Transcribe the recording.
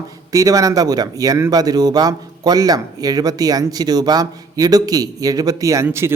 തിരുവനന്തപുരം 80 രൂപ, കൊല്ലം 75 രൂപ, ഇടുക്കി 75.